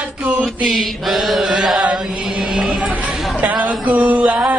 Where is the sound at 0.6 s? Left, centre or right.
Centre.